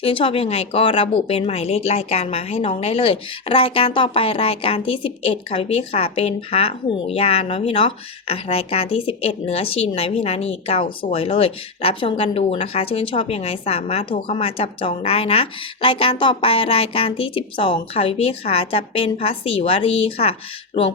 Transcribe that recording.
ชื่นชอบยังไงก็ระบุเป็นหมายเลขรายการมาให้น้องได้เลย รายการต่อไปรายการที่ 11 ค่ะพี่ๆค่ะเป็นพระหูยานเนาะพี่เนาะอ่ะรายการที่ 11 เนื้อชินนะพี่นะนี่เก่าสวยเลย รับชมกันดูนะคะ ชื่นชอบยังไงสามารถโทรเข้ามาจับจองได้นะ รายการต่อไปรายการที่ 12 ค่ะพี่ๆค่ะจะเป็นพระศรีวรีค่ะหลวง